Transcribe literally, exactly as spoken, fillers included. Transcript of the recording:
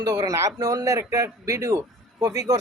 করেন। আপনি অন্যের একটা ভিডিও কপি।